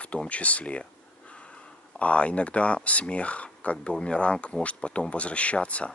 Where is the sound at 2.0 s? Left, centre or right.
Left.